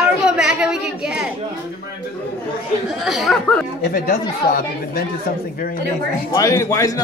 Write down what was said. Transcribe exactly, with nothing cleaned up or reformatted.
Powerful magnet we could get. If it doesn't stop, you've invented something very amazing. Why did, why is it not?